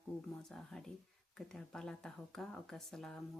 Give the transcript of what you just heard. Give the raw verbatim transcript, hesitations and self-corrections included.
খুব মজা হাড়ি। ওকে, বালা তাহকা। ওকে, আসসালামু।